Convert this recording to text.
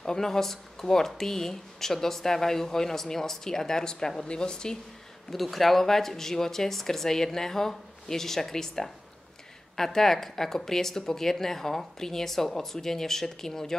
Omnoho skôr tí, čo dostávajú hojnosť milosti a daru spravodlivosti, budú kráľovať v živote skrze jedného, Ježiša Krista. A tak, ako priestupok jedného priniesol odsúdenie všetkým ľuďom,